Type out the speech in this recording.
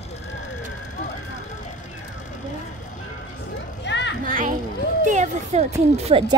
They have a 13-foot.